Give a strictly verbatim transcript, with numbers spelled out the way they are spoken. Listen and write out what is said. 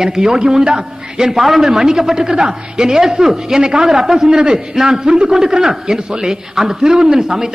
எனக்கு யோகியம் உண்டா? என் பாவங்கள் மன்னிக்கப்பட்டிருக்கிறதா? என் இயேசு எனக்காக ரத்தம் சிந்தினது நான் புரிந்து கொண்டிருக்கிறேனா என்று சொல்லி அந்த திருவிருந்தின் சமயத்தில்.